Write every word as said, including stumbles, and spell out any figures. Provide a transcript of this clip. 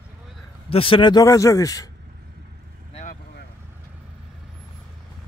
Da se ne događa više. Nema problema.